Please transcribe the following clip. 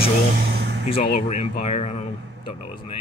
He's all over Empire. I don't know his name.